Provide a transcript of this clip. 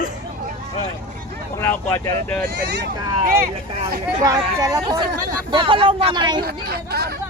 พวกเรากว่าจะเดินเป็นทีละก้าวทีละก้าวทีละ กว่า ก้าว แต่ละคนเดี๋ยวก็ลงมาใหม่